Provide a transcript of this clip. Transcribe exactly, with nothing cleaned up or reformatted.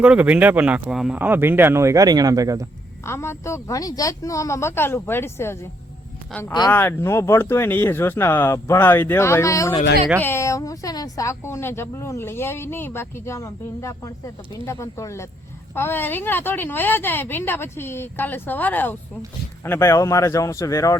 કરું કે ભીંડા પણ નાખવા આમાં? આમાં ભીંડા ન હોય કા રીંગણા ભેગા તો? આમાં તો ઘણી જાતનું આમાં બકાલું ભળશે હજી. આમ કે આ નો ભળતું હોય ને એ જોશના ભણાવી દેવો ભાઈ, એવું મને આમાં એવું છે લાગે કા. કે હું છે ને સાકુ ને જબલું ને લઈ આવી નહીં, બાકી જો આમાં ભીંડા પણ છે તો ભીંડા પણ તોડ લે. હવે રીંગણા તોડીને વયા જાય, ભીંડા પછી કાલે સવારે આવશું. અને ભાઈ, હવે મારે જવાનું છે વેરાવળ.